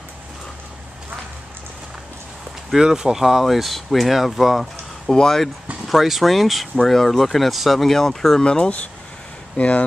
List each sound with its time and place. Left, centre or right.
2.7 s speech: centre
5.0 s speech: centre
5.9 s speech: centre
8.5 s speech: centre